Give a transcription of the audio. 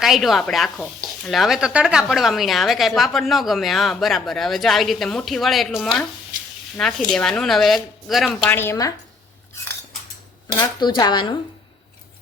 કાઢ્યો આપણે આખો. એટલે હવે તો તડકા પડવા માંડ્યા, હવે કાંઈ પાપડ ન ગમે. હા, બરાબર. હવે જો આવી રીતે મુઠ્ઠી વળે એટલું મણ નાખી દેવાનું ને હવે ગરમ પાણી એમાં નાખતું જવાનું.